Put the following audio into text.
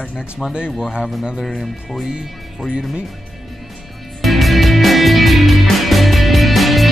Next Monday, we'll have another employee for you to meet.